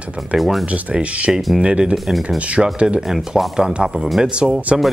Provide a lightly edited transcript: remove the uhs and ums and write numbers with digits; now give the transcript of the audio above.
to them. They weren't just a shape knitted and constructed and plopped on top of a midsole. Somebody